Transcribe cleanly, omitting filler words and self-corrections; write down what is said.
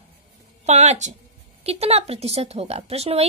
5 कितना प्रतिशत होगा? प्रश्न वही।